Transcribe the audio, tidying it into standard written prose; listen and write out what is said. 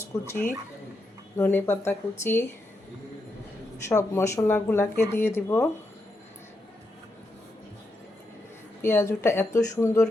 কুচি, ধনে পাতা কুচি, সব মশলাগুলাকে দিয়ে দিব। পেঁয়াজুটা এত সুন্দর।